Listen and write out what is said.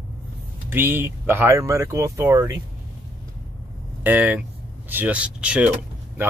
Be the higher medical authority and just chill. Now,